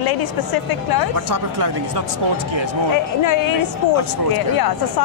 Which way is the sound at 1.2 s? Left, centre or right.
Right.